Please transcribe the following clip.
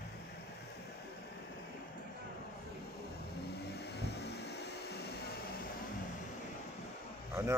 أنا.